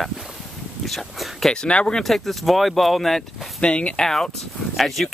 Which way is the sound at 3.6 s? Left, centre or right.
Left.